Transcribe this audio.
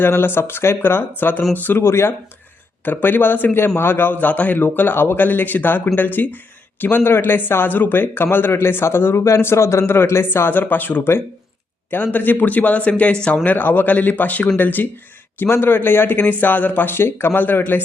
चॅनलला सबस्क्राईब करा. चला तर मग सुरू करूया. तर पहिली बाजार समिती आहे महागाव, जात आहे लोकल. आवक आलेली 110 क्विंटलची. किमान दर भेटले 6000 रुपये, कमाल दर भेटले 7000 रुपये आणि सर्वात दर भेटले 6500 रुपये. त्यानंतरची पुढची बाजार समिती आहे सावनेर. आवक आलेली 500 क्विंटलची. किमान दर भेटले या ठिकाणी 6500, कमाल दर भेटले.